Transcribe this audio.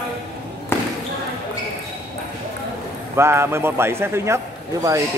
Và 11-7 set thứ nhất. Như vậy.